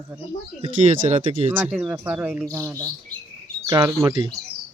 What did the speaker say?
কি হয়েছে রাতে? কি হয়েছে? মাটির ব্যাপার, ওইলি ঝামেলা। কার মাটি?